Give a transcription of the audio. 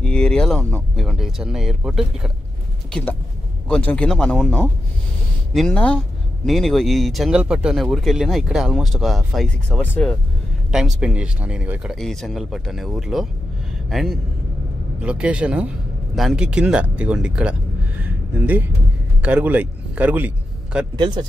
ఈ ఏరియాలో ఉన్నాం. ఇదిగోండి చెన్నై ఎయిర్పోర్ట్ ఇక్కడ కింద, కొంచెం కింద మనం ఉన్నాం. నిన్న నేను ఇగో ఈ చెంగల్పట్టు అనే ఊరికి వెళ్ళినా, ఇక్కడ ఆల్మోస్ట్ ఒక 5-6 hours time spend చేసిన నేను ఇగో ఇక్కడ ఈ చెంగల్పట్టు అనే ఊర్లో. అండ్ లొకేషన్ దానికి కింద ఇగోండి ఇక్కడ ఉంది కరుగులి తెలుసా?